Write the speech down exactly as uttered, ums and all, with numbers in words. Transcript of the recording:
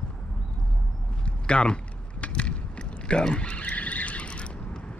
Got him. Got him.